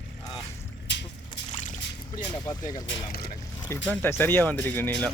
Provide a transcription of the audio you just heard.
இப்படி என்ன 10 ஏக்கர் போடலாம். இப்போ சரியாக வந்துருக்கு நீளம்.